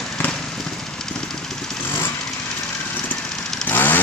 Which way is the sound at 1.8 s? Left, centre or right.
Left.